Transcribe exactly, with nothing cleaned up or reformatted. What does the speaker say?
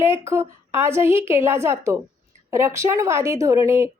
उल्लेख आजही केला जातो. रक्षणवादी धोरणे.